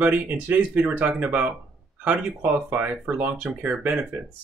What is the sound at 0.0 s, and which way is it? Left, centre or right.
Speech, right.